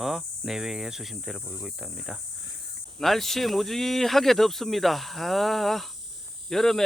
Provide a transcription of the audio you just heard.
내외의 수심대를 보이고 있답니다. 날씨 무지하게 덥습니다. 여름에.